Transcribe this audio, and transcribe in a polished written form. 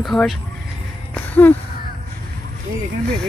ঘর।